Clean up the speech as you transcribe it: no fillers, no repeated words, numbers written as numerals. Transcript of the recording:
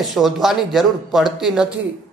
શોધવાની જરૂર પડતી નથી.